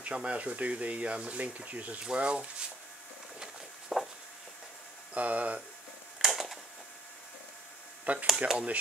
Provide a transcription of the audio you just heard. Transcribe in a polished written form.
I may as well do the linkages as well. Don't forget on this